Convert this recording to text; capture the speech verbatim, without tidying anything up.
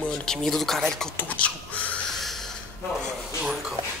Mano, que medo do caralho que eu tô, tio. Não, mano. Calma.